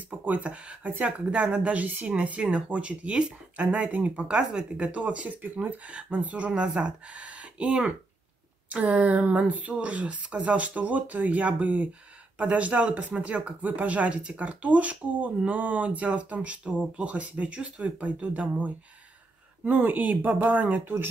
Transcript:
Беспокоиться. Хотя, когда она даже сильно-сильно хочет есть, она это не показывает и готова все впихнуть Мансуру назад. И Мансур сказал, что вот я бы подождал и посмотрел, как вы пожарите картошку, но дело в том, что плохо себя чувствую, пойду домой. Ну и баба Аня тут же